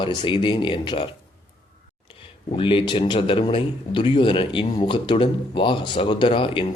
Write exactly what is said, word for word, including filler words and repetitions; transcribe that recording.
செய்தேன் என்றார். உள்ளே சென்ற தருமனை துரியோதனன் இன்முகத்துடன் வா சகோதரா.